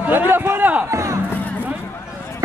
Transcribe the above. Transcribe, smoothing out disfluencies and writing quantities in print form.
La tira afuera.